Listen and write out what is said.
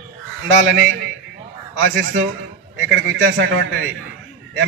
ఉండాలని ఆశిస్తూ ఇక్కడికి విచ్చేసినటువంటి.